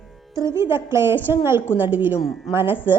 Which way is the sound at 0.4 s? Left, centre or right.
Right.